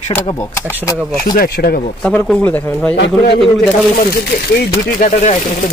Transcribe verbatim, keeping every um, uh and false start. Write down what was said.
একশো টাকা বক্স। একশো টাকা বক্স, শুধু একশো টাকা বক্স। তারপরে কোনগুলো দেখাবেন ভাই? এগুলো এগুলো দেখাবেন। এই দুটি গাটারের আইটেমগুলো।